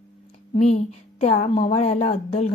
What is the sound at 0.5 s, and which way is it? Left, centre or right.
Speech, left.